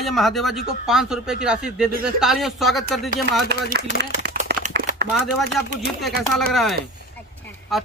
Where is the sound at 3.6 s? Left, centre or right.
Right.